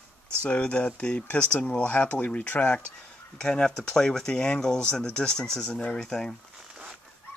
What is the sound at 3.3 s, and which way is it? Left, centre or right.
Speech, centre.